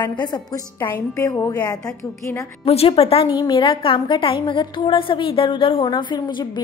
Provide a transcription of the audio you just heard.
का सब कुछ टाइम पे हो गया था, क्योंकि ना मुझे पता नहीं मेरा काम का टाइम अगर थोड़ा सा भी इधर उधर होना फिर मुझे।